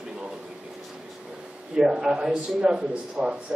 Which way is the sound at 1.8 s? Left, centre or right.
Centre.